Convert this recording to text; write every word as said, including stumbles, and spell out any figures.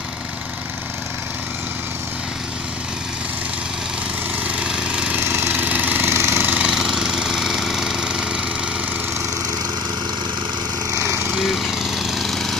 Büyük.